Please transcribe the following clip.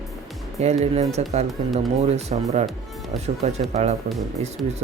या लेण्यांचा कालखंड मौर्य सम्राट अशोकाच्या काळापासून इसवी.